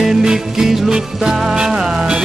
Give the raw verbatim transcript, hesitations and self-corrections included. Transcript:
Ele quis lutar.